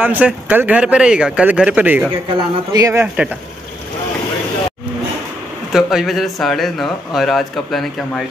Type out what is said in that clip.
आराम से, कल घर पे रहिएगा, कल घर पे रहिएगा। ठीक है, कल आना तो। ठीक है भैया, टाटा। तो अभी बज रहे 9:30 और आज का प्लान है कि हमारी।